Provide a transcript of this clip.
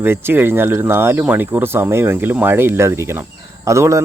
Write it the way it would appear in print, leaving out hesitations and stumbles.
വെച്ച് കഴിഞ്ഞാൽ ഒരു 4 മണിക്കൂർ സമയമെങ്കിലും മഴയില്ലാതിരിക്കണം. അതുപോലെ തന്നെ.